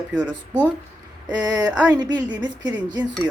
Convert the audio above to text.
Yapıyoruz. Bu aynı bildiğimiz pirincin suyu.